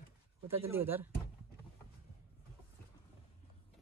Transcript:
उधर जल्दी उधर।